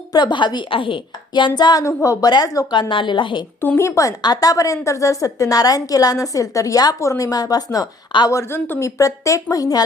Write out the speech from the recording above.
प्रभावी आहे. यांचा अनुभव बऱ्याच लोकांना आलेला आहे. तुम्ही पण आतापर्यंत जर सत्यनारायण केला नसेल तर या पौर्णिमापासनं आवर्जून तुम्ही प्रत्येक महिन्याला.